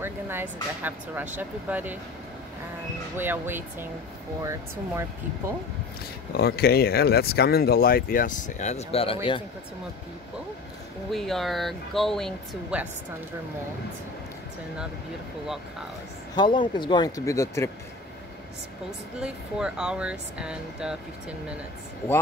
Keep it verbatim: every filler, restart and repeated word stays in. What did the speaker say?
Organize it. I have to rush everybody, and we are waiting for two more people. Okay, yeah, let's come in the light. Yes, yeah, that's better. Yeah, We're waiting for two more people. We are going to Weston, Vermont, to another beautiful log house. How long is going to be the trip? Supposedly four hours and uh, fifteen minutes. Wow.